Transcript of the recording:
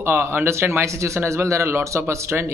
Understand my situation as well. There are lots of students.